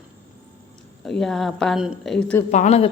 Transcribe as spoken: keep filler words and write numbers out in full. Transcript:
பன் இது பானக.